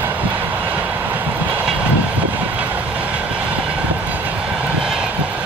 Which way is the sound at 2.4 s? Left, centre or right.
Right.